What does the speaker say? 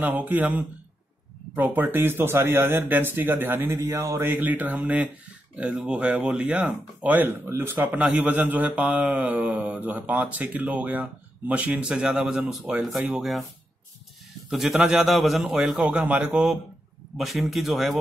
ना हो कि हम प्रॉपर्टीज तो सारी आ जाए, डेंसिटी का ध्यान ही नहीं दिया और 1 लीटर हमने वो है वो लिया ऑयल, उसका अपना ही वजन जो है 5-6 किलो हो गया, मशीन से ज्यादा वजन उस ऑयल का ही हो गया। तो जितना ज्यादा वजन ऑयल का होगा, हमारे को मशीन की जो है वो।